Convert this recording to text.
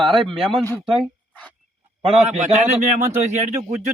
મારે મહેમાન શું થઈ પણ હવે ભેગા બધાને મહેમાન તો હેડજો ગુજ્જુ.